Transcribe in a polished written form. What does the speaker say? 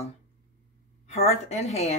Hearth and Hand.